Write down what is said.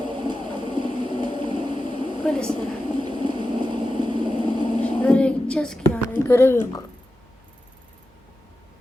Öylesine. Şimdi nereye gideceğiz ki yani? Görev yok.